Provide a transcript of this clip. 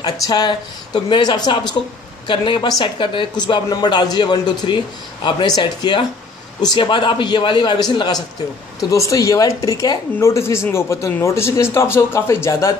अच्छा है। तो मेरे हिसाब से आप इसको करने के बाद सेट कर रहे हैं, कुछ भी आप नंबर डाल दीजिए 1 2 3 आपने सेट किया, उसके बाद आप ये वाली वाइब्रेशन लगा सकते हो। तो दोस्तों ये वाली ट्रिक है नोटिफिकेशन के ऊपर। तो नोटिफिकेशन तो आप सबको काफ़ी ज़्यादा।